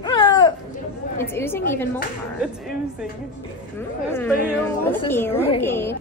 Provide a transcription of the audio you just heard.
It's oozing even more. It's oozing. Looky, looky.